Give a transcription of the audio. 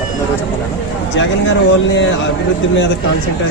మీరు చెప్పలేను. జగన్ గారు ఓన్లీ అభివృద్ధి మీద కాన్సన్ట్రేట్.